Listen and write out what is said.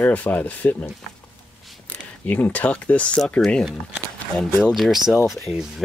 Verify the fitment. You can tuck this sucker in and build yourself a